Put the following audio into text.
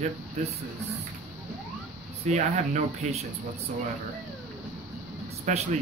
Yep, this is... See, I have no patience whatsoever. Especially